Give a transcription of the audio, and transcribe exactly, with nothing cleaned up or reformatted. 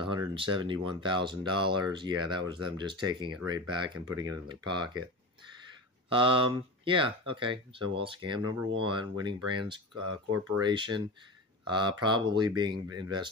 one hundred seventy-one thousand dollars. Yeah, that was them just taking it right back and putting it in their pocket. Um, yeah, okay. So, well, scam number one, Winning Brands uh, Corporation, uh, probably being invested.